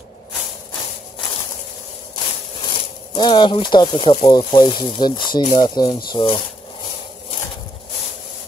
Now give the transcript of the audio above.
We stopped a couple other places, didn't see nothing, so.